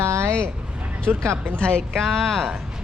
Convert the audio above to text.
ชุดขับเป็นไทก้า